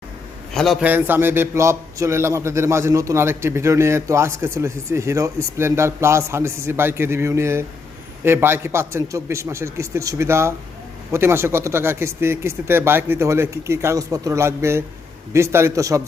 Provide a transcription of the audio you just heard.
Hello friends, আমি বিপ্লব চলে এলাম আপনাদের মাঝে নতুন আরেকটি ভিডিও নিয়ে। তো আজকে চলে এসেছি hero Splendor plus 100 CC বাইকের রিভিউ নিয়ে। এই বাইকে পাচ্ছেন 24 মাসের কিস্তির সুবিধা। প্রতি মাসে কত টাকা কিস্তি, কিস্তিতে বাইক নিতে হলে কী কী কাগজপত্র লাগবে, বিস্তারিত সব।